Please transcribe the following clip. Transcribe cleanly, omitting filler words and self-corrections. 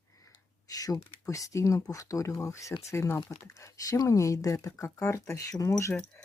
Щоб постійно повторювався цей напад. Ще мені йде така карта, що може.